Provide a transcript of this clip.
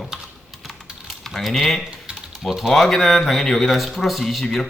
당연히 뭐 더하기는 당연히 여기다 10 플러스 20 이렇게.